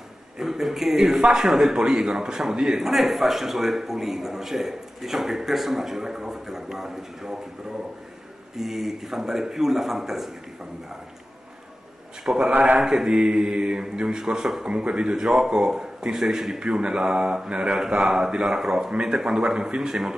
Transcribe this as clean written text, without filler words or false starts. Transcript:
È perché il fascino del poligono, possiamo dire. Non è il fascino solo del poligono, cioè, diciamo che il personaggio della Croft te la guardi, ci giochi, però ti fa andare più la fantasia, ti fa andare. Si può parlare anche di un discorso che comunque il videogioco ti inserisce di più nella realtà di Lara Croft, mentre quando guardi un film sei molto